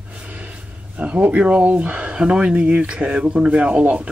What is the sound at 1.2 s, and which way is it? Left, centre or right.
Speech, right.